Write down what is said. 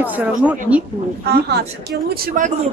Все равно неплохо. Ага, все-таки лучше могло.